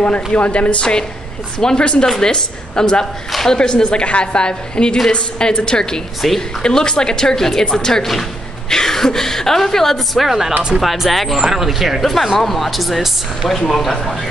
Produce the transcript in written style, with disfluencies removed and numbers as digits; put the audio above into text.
You want to demonstrate? It's one person does this, thumbs up. Other person does like a high five, and you do this, and it's a turkey. See? It looks like a turkey. It's a turkey. I don't know if you're allowed to swear on that awesome five, Zach. Well, I don't really care. What if my mom watches this? What if your mom does watch it?